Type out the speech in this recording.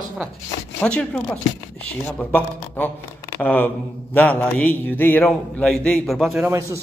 Frate. Face el primul pas. Deși era bărbat, nu? Da, la ei, iudei bărbatul era mai sus.